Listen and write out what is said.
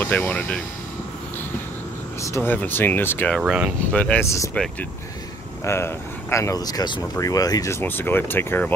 What they want to do. I still haven't seen this guy run, but as suspected, I know this customer pretty well. He just wants to go ahead and take care of